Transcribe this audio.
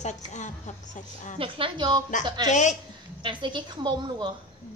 សាច់ស្អាតផឹកសាច់ស្អាត អ្នកខ្លះយក ដាក់ចេក អាស្អីគេខ្មុំនោះ។